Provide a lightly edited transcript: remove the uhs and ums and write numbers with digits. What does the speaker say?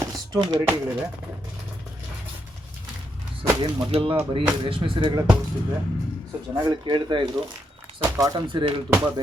ಎಷ್ಟೊಂದು ವೆರೈಟಿಗಳಿದೆ. ಸೊ ಏನು ಮೊದಲೆಲ್ಲ ಬರೀ ರೇಷ್ಮೆ ಸೀರೆಗಳೇ ತೋರಿಸ್ತಿದ್ದೆ. ಸೊ ಜನಗಳು ಕೇಳ್ತಾ ಇದ್ರು, ಸರ್, ಕಾಟನ್ ಸೀರೆಗಳು ತುಂಬ.